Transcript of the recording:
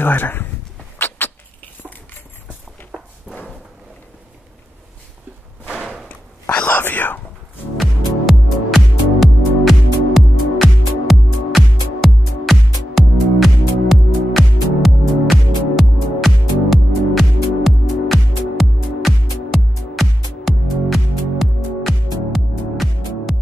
You later. I love you.